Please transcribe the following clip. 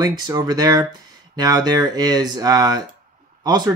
Links over there. Now there is all sorts.